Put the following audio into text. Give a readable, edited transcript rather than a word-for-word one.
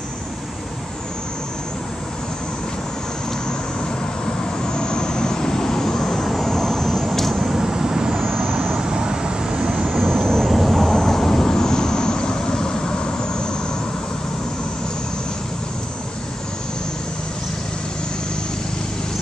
(no speech)